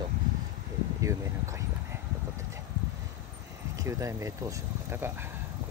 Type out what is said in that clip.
有名な歌碑がね、残ってて、9代目当主の方がこ